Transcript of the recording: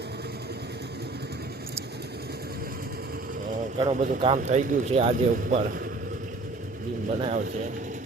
ઘણું બધું કામ થઈ ગયું છે. આજે ઉપર બીમ બનાવ્યો છે.